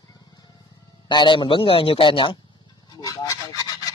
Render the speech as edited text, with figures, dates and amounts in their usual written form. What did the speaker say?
Đây đây mình bứng nhiêu cây anh Nhẫn? 13 cây.